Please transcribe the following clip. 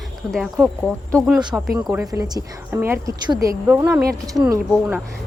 তো দেখো কতগুলো শপিং করে ফেলেছি, আমি আর কিছু দেখবও না, আমি আর কিছু নেবও না।